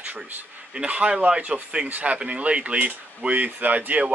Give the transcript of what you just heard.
Batteries. In the highlight of things happening lately with DIY